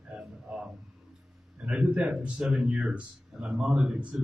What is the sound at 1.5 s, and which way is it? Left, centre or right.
A man's voice, centre.